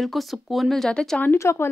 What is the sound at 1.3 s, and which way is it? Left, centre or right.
Speech, left.